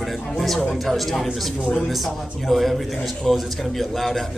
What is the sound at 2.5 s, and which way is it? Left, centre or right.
A man's voice, centre.